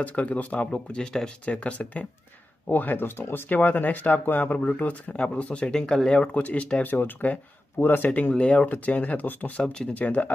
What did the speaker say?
Touch करके दोस्तों आप लोग कुछ इस टाइप से चेक कर सकते हैं, वो है दोस्तों। उसके बाद नेक्स्ट आपको यहाँ पर ब्लूटूथ यहाँ पर दोस्तों सेटिंग का लेआउट कुछ इस टाइप से हो चुका है, पूरा setting layout change है दोस्तों, सब चीज़ें चेंज है।